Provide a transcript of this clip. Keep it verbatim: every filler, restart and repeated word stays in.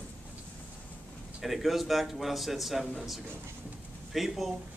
And it goes back to what I said seven minutes ago. People.